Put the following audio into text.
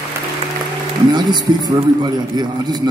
I mean, I can speak for everybody up here. I just know.